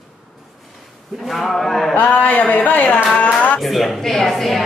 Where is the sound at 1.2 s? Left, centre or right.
Centre.